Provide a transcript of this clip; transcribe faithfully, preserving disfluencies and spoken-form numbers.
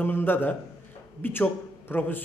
Da birçok profesyonel.